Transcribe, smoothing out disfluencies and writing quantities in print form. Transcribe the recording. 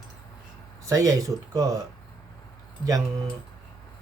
ไซส์ใหญ่สุดก็ ยัง